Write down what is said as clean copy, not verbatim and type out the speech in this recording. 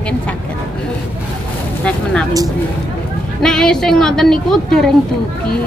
Mungkin saged. Nek menawi nek sing ngoten niku dereng dugi.